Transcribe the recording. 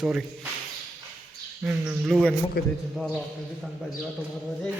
Sorry, એમને લુવેન મૂકી દીધું. તો હાલો, આપણે દુકાન બાજુ આટો મારવા જઈએ.